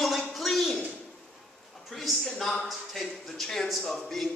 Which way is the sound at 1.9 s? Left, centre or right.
Centre.